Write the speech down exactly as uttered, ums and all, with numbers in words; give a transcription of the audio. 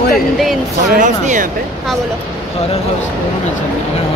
गंदे इंसान। Horror house नहीं है यहाँ पे? हाँ बोलो। हॉरर हाउस बोलो ना चल।